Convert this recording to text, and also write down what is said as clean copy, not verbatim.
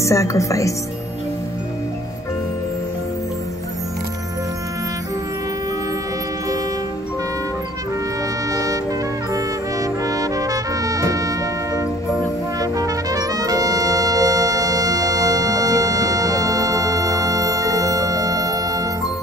Sacrifice.